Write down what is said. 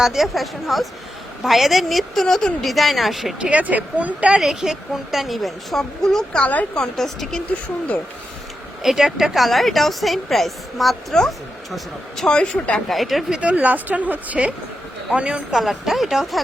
Sadia fashion house. ভাইয়াদের নিত্য নতুন ডিজাইন আসে, ঠিক আছে? কোনটা রেখে কোনটা নেবেন, সবগুলো কালার কন্ট্রাস্টই কিন্তু সুন্দর। এটা একটা কালার, এটাও সেম প্রাইস, মাত্র 600 টাকা। এটার ভিতর লাস্ট ওয়ান হচ্ছে অনিয়ন কালারটা, এটাও থাকবে।